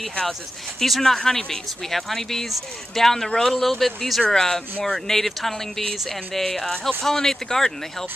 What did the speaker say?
Houses. These are not honeybees. We have honeybees down the road a little bit. These are more native tunneling bees, and they help pollinate the garden. They help